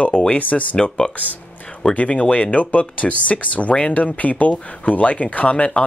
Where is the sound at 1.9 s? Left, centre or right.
Left.